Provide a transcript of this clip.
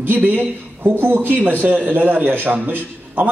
Gibi hukuki meseleler yaşanmış. Ama